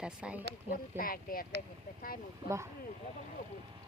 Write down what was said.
ตาใส่น้ำเกลือ ตากแดดไปเห็นไปท้ายหมู่ บ่